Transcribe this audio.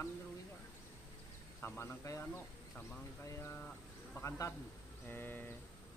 Sama nang kaya anu, sama nang kaya bakantan.